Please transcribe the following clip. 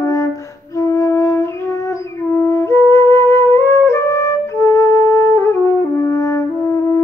(no speech)